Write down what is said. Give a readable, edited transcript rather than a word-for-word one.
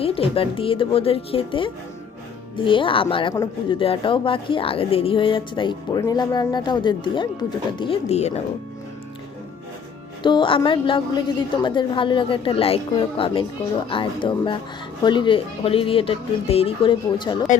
এবার দিয়ে দেবো ওদের খেতে। দিয়ে আমার এখনও পুজো দেওয়াটাও বাকি, আগে দেরি হয়ে যাচ্ছে তাই করে নিলাম রান্নাটা, ওদের দিয়ে পুজোটা দিয়ে দিয়ে নেবো। তো আমার ব্লগগুলো যদি তোমাদের ভালো লাগে একটা লাইক করো, কমেন্ট করো। আর তোমরা হোলির ইয়েটা একটু দেরি করে পৌঁছালো।